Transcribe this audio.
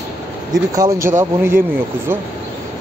Dibi kalınca da bunu yemiyor kuzu.